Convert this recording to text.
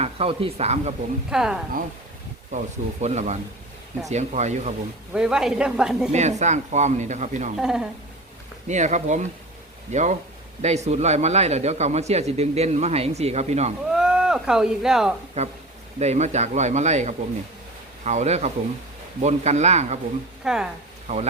เข้าที่สามครับผม ค่ะ เอาเข้าสู่ฝนละบันเสียงคอยอยู่ครับผม ไวๆเด้อบัดนี้ แม่สร้างคอมนี่นะครับพี่น้อง เนี่ยครับผม เดี๋ยวได้สูตรลอยมาไล่แล้วเดี๋ยวเก่ามาเชียร์สิดึงเด่นมาให้จังสี่ครับพี่น้อง โอ้เข้าอีกแล้ว ครับได้มาจากลอยมาไล่ครับผมนี่เขาเด้อครับผม บนกันล่างครับผม ค่ะ เขา